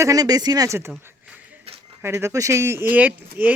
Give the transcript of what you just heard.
এখানে বেসিন আছে তো। আর দেখো সেই এ।